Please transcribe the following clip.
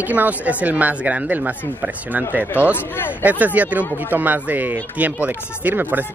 Mickey Mouse es el más grande, el más impresionante de todos. Este sí ya tiene un poquito más de tiempo de existir, me parece.